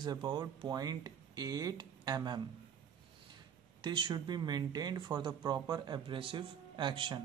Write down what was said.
About 0.8 mm. This should be maintained for the proper abrasive action.